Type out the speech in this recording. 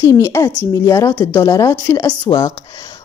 مئات مليارات الدولارات في الأسواق.